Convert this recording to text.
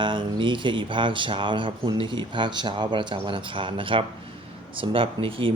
างนิเคอิภาคเช้านะครับหุ้นนิเคอิภาคเช้าประจำวันอังคารนะครับ สำหรับนิเคอิ